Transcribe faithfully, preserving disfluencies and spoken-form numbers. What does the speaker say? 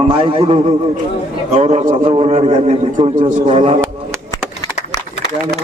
నాయకుడు గౌరవ చంద్రబాబు నాయుడు గారిని ముఖ్యమంత్రి చేసుకోవాలా. కేంద్రం.